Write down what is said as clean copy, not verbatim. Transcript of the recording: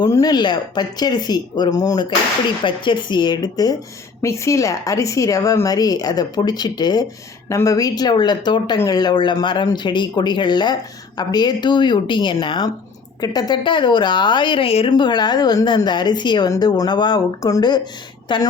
ஒன்றும் இல்லை, பச்சரிசி ஒரு 3 கைப்பிடி பச்சரிசியை எடுத்து மிக்சியில் அரிசி ரவை மாதிரி அதை பிடிச்சிட்டு நம்ம வீட்டில் உள்ள தோட்டங்களில் உள்ள மரம் செடி கொடிகளில் அப்படியே தூவி விட்டிங்கன்னா கிட்டத்தட்ட அது ஒரு 1000 எறும்புகளாவது வந்து அந்த அரிசியை வந்து உணவாக உட்கொண்டு தன்.